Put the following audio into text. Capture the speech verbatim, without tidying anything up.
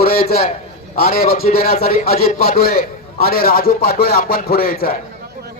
पुढे यायचं आहे आणि बक्षीस देण्यासाठी अजित पाटोळे आणि राजू पाटोळे आपण पुढे यायचं आहे.